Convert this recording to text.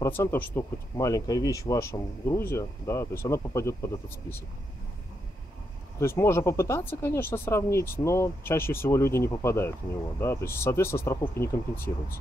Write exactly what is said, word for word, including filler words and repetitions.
процентов, что хоть маленькая вещь в вашем грузе, да, то есть она попадет под этот список. То есть можно попытаться, конечно, сравнить, но чаще всего люди не попадают в него, да, то есть, соответственно, страховка не компенсируется.